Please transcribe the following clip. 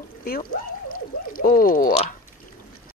Feel. Oh.